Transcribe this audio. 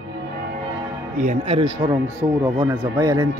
Ilyen erős harangszóra van ez a bejelentés.